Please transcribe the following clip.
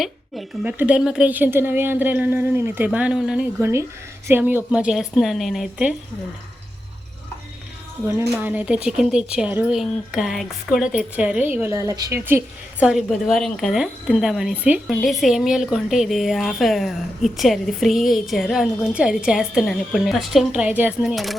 Welcome back to Dharma Creation. నవ్య ఆంధ్రాలో ఉన్నాను. నేనైతే బాగానే ఉన్నాను. ఇగోండి, సేమియా ఉప్మా చేస్తున్నాను నేనైతే. ఇగోండి, మా ఆయన అయితే చికెన్ తెచ్చారు, ఇంకా ఎగ్స్ కూడా తెచ్చారు. ఇవాళ లక్ష్మి, సారీ, బుధవారం కదా, తిందామనేసి. ఉండి సేమియాలు కొంటే ఇది ఆఫర్ ఇచ్చారు, ఇది ఫ్రీగా ఇచ్చారు. అందుగురించి అది చేస్తున్నాను ఇప్పుడు. నేను first time try చేస్తున్నాను. ఎలా.